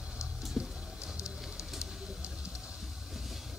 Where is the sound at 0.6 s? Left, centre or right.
Centre.